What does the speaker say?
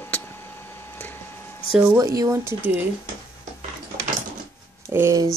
So what you want to do is